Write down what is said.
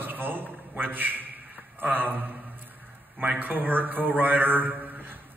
Festival, which my cohort, co-writer,